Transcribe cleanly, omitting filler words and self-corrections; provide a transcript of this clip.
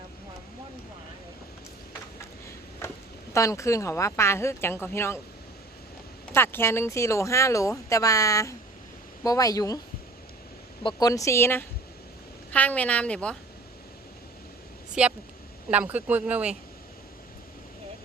หัวม่วนหัวเลย ตอนคืนเขาว่าปลาฮึกจังก็พี่น้อง ตักแค่1 4 โล5 โล แต่ว่าบ่ไหวยุงบ่กลซีนะ ข้างแม่น้ำเดี๋ยวบ่เสียบดำคึกมึกนะเว้ย